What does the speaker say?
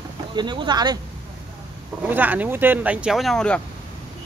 Tiền mũi dạ đi. Mũi dạ đến mũi tên đánh chéo nhau được.